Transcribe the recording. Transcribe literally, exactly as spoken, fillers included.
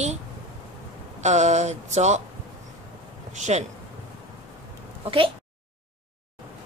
Absorption. Okay?